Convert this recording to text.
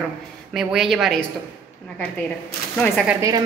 Me voy a llevar esto, una cartera. No, esa cartera.